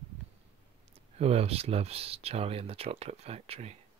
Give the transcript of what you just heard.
Who else loves Charlie and the Chocolate Factory?